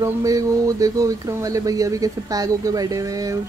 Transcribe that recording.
में वो देखो विक्रम वाले भैया भी कैसे पैक होके बैठे हुए हैं।